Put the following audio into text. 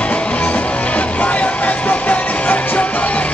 Environment of infection.